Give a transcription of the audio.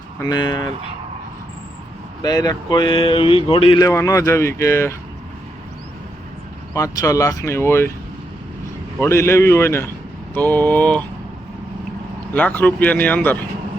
અને ડાયરેક્ટ કોઈ એવી ઘોડી લેવા ન જવી કે 5-6 લાખની હોય. ઘોડી લેવી હોય ને તો લાખ રૂપિયાની અંદર.